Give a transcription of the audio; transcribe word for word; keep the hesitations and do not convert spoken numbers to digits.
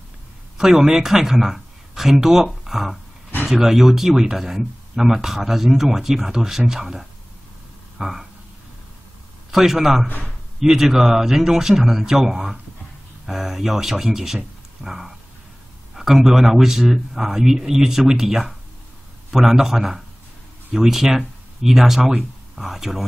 所以我们看一看呢，很多啊这个有地位的人，那么他的人中啊基本上都是伸长的啊。所以说呢，与这个人中伸长的人交往啊，呃，要小心谨慎啊，更不要呢为之啊与与之为敌呀，不然的话呢，有一天一旦上位啊，就容易。